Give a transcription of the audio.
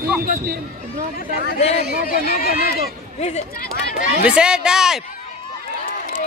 विशेष type.